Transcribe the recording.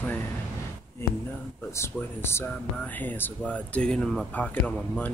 Plan. Ain't nothing but sweat inside my hands. So I digging in my pocket, all my money.